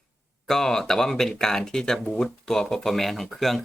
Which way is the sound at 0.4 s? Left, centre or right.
Centre.